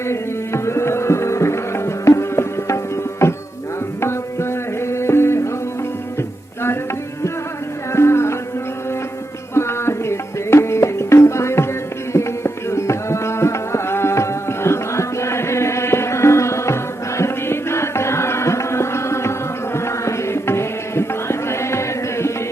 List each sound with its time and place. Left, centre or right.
0.1 s music: left
4.0 s tabla: left
7.9 s music: left
9.6 s music: left
12.1 s carnatic music: left